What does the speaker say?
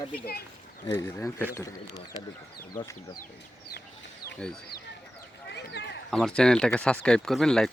এই যে দেখেন ফ্যাক্টরি। এই যে আমার চ্যানেলটাকে সাবস্ক্রাইব করবেন, লাইক।